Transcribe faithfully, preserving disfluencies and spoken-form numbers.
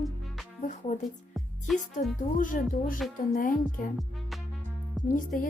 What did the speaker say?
Виходить. Тісто дуже-дуже тоненьке. Мені здається,